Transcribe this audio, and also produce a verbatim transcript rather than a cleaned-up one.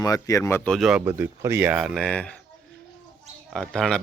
અત્યારમાં તો જો આ બધું ફર્યા અને આ ધાણા.